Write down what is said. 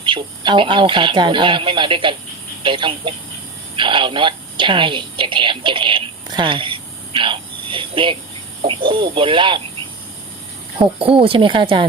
ชุด เอาค่ะอาจารย์ บนล่างไม่มาด้วยกันเลยทั้งหมดเอาเนาะจะให้จะแถมจะแถม ค่ะ เอาเลขหกคู่บนล่าง หกคู่ใช่ไหมคะอาจารย์